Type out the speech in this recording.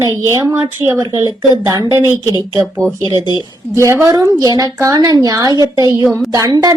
ஏமாற்றியவர்களுக்கு தண்டனை கிடைக்கப் போகிறது. எவரும் எனக்கான நியாயத்தையும் தண்டனை.